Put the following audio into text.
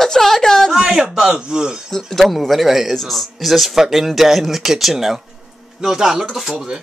The dragon! Don't move anyway. It's just fucking dead in the kitchen now. No, Dad, look at the floor there.